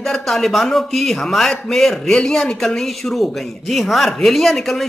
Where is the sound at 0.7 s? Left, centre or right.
Centre.